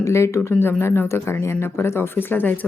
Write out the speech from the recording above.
Late उठून जमणार नव्हतं, कारण यांना परत ऑफिसला जायचं.